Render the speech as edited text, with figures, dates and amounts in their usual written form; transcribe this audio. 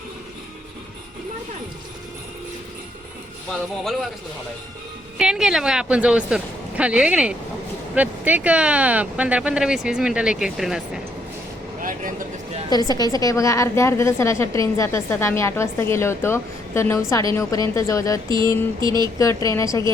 माझा मोबाईल बघा कसला झालाय. ट्रेन गेला बघा आपण जवळ तर खाली आहे की नाही. प्रत्येक 15-15, 20-20 मिनिटाला एक एक ट्रेन असते. काय ट्रेन तर दिसते. तर सकाळी सकाळी बघा अर्ध्या अर्ध्या तासाला अशा ट्रेन जात असतात. आम्ही 8 वाजता गेलो होतो, तर 9, 9:30पर्यंत जवळजवळ तीन तीन एक ट्रेन अशा गेल्या.